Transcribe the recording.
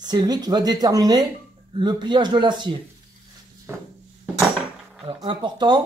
C'est lui qui va déterminer le pliage de l'acier. Alors, important,